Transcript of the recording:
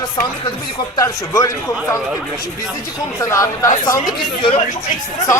Sandık atıp helikopter düşüyor. Böyle bir komutanlık yapıyor. Şimdi bizdeki komutan abi, ben sandık istiyorum.